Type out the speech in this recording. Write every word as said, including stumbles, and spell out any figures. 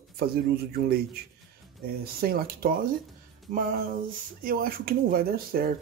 Fazer uso de um leite é, sem lactose, mas eu acho que não vai dar certo.